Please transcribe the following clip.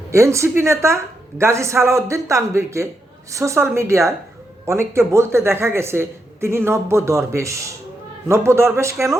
NCP নেতা Gazi Salauddin তানভীরকে social মিডিয়ায় অনেককে বলতে দেখা গেছে তিনি নব্য দরবেশ। নব্য দরবেশ কেন?